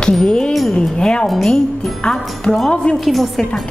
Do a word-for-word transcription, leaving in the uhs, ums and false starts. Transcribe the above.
Que Ele realmente aprove o que você está